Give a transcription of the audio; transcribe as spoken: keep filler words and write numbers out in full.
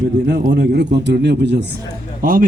Ona göre kontrolünü yapacağız. Amin.